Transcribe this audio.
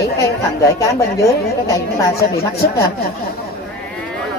Cái phần rễ cám bên dưới cái cây chúng ta sẽ bị mắc xích ra.